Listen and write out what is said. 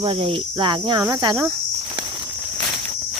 บ่ได้หลากยาวเนาะจ้ะเนาะ